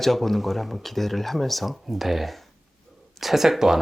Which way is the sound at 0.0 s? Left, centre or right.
Centre.